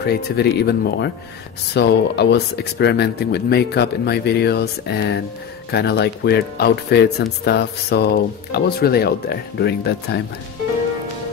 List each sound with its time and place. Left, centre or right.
0.0 s speech: left